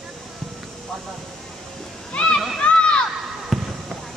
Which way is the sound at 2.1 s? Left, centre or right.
Left.